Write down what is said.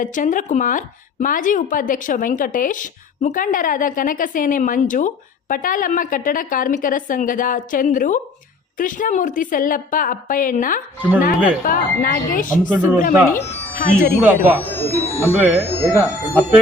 ಚಂದ್ರಕುಮಾರ್, ಮಾಜಿ ಉಪಾಧ್ಯಕ್ಷ ವೆಂಕಟೇಶ್, ಮುಖಂಡರಾದ ಕನಕಸೇನೆ ಮಂಜು, ಪಟಾಲಮ್ಮ ಕಟ್ಟಡ ಕಾರ್ಮಿಕರ ಸಂಘದ ಚಂದ್ರು, ಕೃಷ್ಣಮೂರ್ತಿ, ಸಲ್ಲಪ್ಪ, ಅಪ್ಪಯ್ಯಣ್ಣ, ನಾಗಪ್ಪ, ನಾಗೇಶ್, ಹಮ್ಮಿಕೊಂಡಿರುವಂಥ ಸುಬ್ರಹ್ಮಣಿ ಈ ಊರ ಹಬ್ಬ ಹಾಜರಿದ್ದರು. ಅಂದರೆ ಅತ್ತೆ.